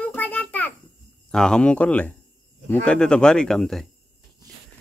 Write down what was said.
હા, હમું કર લે, મુકાઈ દે તો ભારી કામ થાય.